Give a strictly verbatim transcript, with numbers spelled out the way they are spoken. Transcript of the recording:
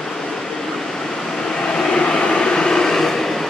(no speech)